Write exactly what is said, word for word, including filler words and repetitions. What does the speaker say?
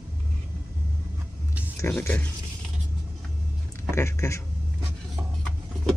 盖子盖上，盖上，盖上。